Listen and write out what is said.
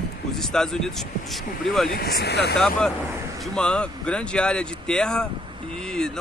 Os Estados Unidos descobriu ali que se tratava de uma grande área de terra e